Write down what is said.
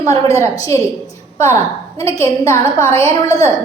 മറുപടി തരാം. ശരി, പറ, നിനക്ക് എന്താണ് പറയാനുള്ളത്?